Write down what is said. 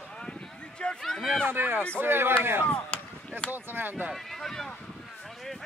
Kom igen Andreas, Kom igen, gör inget. Det är sånt som händer.